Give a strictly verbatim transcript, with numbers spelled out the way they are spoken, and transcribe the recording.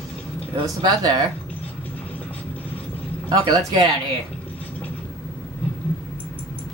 It was about there. Okay, let's get out of here.